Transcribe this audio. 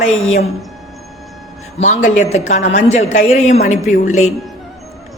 மாங்கல்யத்துக்கான மஞ்சள் கயிறையும் அனுப்பியுள்ளேன்.